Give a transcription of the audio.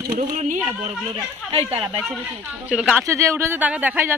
ছোটগুলো নিয়ে আর বড়গুলো এই তারা বেছে বেছে। গাছে যে উঠেছে তাকে দেখাই যাচ্ছে।